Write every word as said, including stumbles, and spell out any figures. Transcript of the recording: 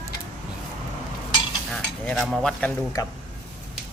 อ่ะเดี๋ยวเรามาวัดกันดูกับ